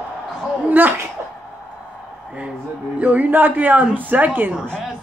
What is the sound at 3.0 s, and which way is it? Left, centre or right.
A woman's voice, right.